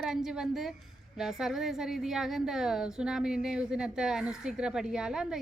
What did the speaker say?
5 வந்து சர்வதேச ரீதியாக இந்த சுனாமி நினைவு தினத்தை அனுஷ்டிக்கிறபடியால் அந்த